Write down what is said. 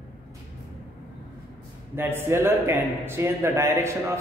That seller can change the direction of.